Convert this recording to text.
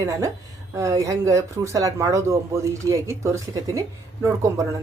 ನಾನು ಹೆಂಗೆ fruit salad ಮಾಡೋದು ಅಂಬೋದು ಈಸಿಯಾಗಿ ತೋರಿಸ್ಲಿಕ್ಕತ್ತೀನಿ, ನೋಡ್ಕೊಂಬರೋಣ.